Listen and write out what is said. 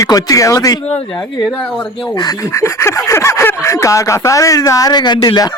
കൊച്ചു കേരളത്തിൽ ഞാൻ കേറി ഉറങ്ങിയ ഓടി. കസാര ഇരുന്ന് ആരെയും കണ്ടില്ല.